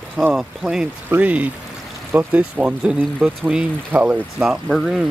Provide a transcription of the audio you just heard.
plants breed, but this one's an in-between color. It's not maroon.